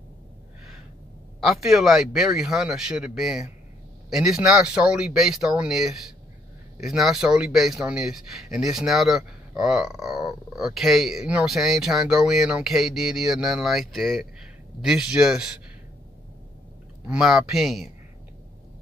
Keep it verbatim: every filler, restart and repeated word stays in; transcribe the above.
I feel like Barry Hunter should have been, and it's not solely based on this. It's not solely based on this, and it's not a, uh, a K, you know what I'm saying? I ain't trying to go in on K Diddy or nothing like that. This just my opinion.